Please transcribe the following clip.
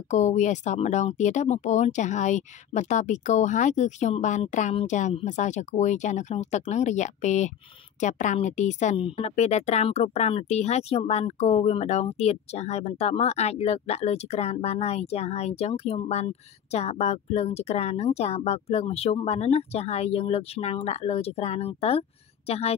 កូរវាឲ្យសព្វម្ដងទៀតណាបងប្អូនចា។ ហើយបន្ទាប់ពីកូរហើយ គឺខ្ញុំបានត្រាំចាម្សៅចាកួយចានៅក្នុងទឹកហ្នឹងរយៈពេលចា5នាទីសិន។ នៅពេលដែលត្រាំគ្រប់5នាទីហើយ ខ្ញុំបានកូរវាម្ដងទៀតចា ហើយបន្ទាប់មកអាចលើកដាក់លើចក្រានបានហើយចា។ ហើយអញ្ចឹងខ្ញុំបានចាបើកភ្លើងចក្រានហ្នឹងចា បើកភ្លើងមធ្យមបានណាចា ហើយយើងលើកឆ្នាំងដាក់លើចក្រានហ្នឹងទៅចា ហើយ។